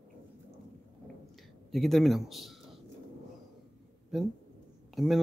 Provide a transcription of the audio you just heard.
Y aquí terminamos. ¿Ven? En menos